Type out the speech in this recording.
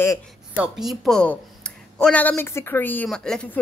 So people, unu a go mix the cream, left it fi